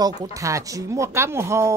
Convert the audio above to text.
Kuv tham tsis muaj qab muaj hau.